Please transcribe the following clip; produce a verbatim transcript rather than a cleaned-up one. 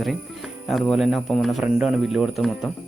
അതുപോലെ തന്നെ ഒപ്പം വന്ന ഫ്രണ്ടുമാണ് ബില്ല് കൊടുത്തത് മൊത്തം.